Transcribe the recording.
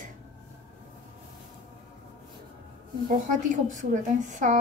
बहुत ही खूबसूरत है।